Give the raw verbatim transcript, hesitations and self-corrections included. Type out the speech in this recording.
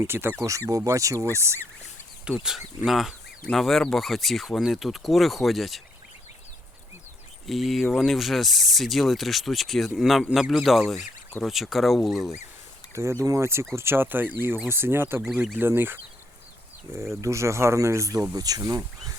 Також, бо бачив, ось тут на, на вербах оцих вони тут кури ходять. І вони вже сиділи три штучки, наблюдали, коротше, караулили. То я думаю, ці курчата і гусенята будуть для них дуже гарною здобиччю. Ну,